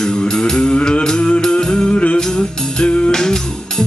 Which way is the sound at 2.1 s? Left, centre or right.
Centre.